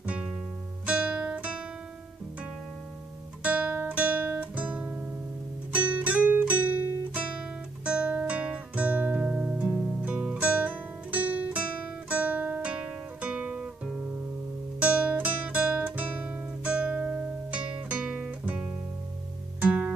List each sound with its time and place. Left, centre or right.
0.0 s music: centre
0.8 s guitar: centre
3.4 s guitar: centre
5.7 s music: centre
12.1 s guitar: centre
14.8 s music: centre